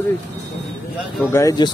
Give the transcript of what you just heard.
तो गाइस जिस।